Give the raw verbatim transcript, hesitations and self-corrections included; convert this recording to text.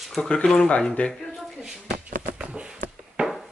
그거 그렇게 노는 거 아닌데. 뾰족해서.